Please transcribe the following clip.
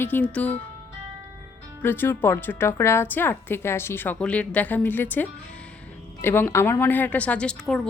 কিন্তু প্রচুর পর্যটকরা আছে, 8 থেকে 80 সকলের দেখা মিলেছে। এবং আমার মনে হয় একটা সাজেস্ট করব।